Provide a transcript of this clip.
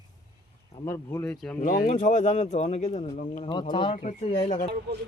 আমার ভুল হয়েছে। আমি লঙ্ঘন সবাই জানে তো, অনেকে জানে লঙ্ঘন। আমার চারা করতে এই লাগা।